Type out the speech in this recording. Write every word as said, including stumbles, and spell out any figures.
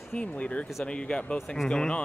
Team leader, because I know you got both things mm-hmm. going on.